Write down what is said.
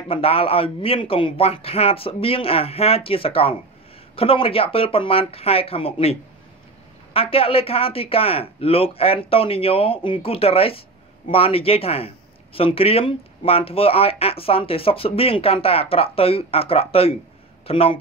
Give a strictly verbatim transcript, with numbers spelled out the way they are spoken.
បណ្ដាលឲ្យមានកង្វះខាតស្បៀងអាហារជាសកល ក្នុងរយៈពេលប៉ុន្មានខែខាងមុខនេះ។ អគ្គលេខាធិការលោកអេនតូនីញ៉ូ ហ្គូតេរ៉េស បាននិយាយថា សង្គ្រាមបានធ្វើឲ្យអសន្តិសុខស្បៀងកាន់តែអាក្រក់ទៅអាក្រក់ទៅក្នុង។